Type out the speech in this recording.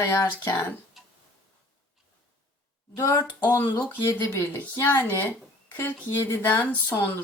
Sayarken 4 onluk 7 birlik, yani 47'den sonra.